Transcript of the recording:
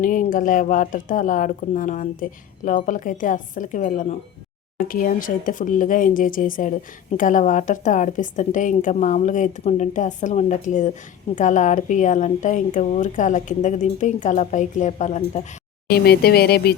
ఇంకా వాటర్తో అలా ఆడుకున్నాను అంతే. లోపలికైతే అస్సలకి వెళ్ళను. కియాన్ష్ అయితే ఫుల్గా ఎంజాయ్ చేశాడు. ఇంకా అలా వాటర్తో ఆడిపిస్తుంటే ఇంకా మామూలుగా ఎత్తుకుంటుంటే అస్సలు ఉండట్లేదు. ఇంకా అలా ఆడిపియాలంట, ఇంకా ఊరికి అలా కిందకి దింపి ఇంకా అలా పైకి లేపాలంట. మేమైతే వేరే బీచ్.